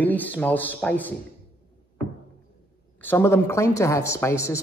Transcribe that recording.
Really smells spicy. Some of them claim to have spices.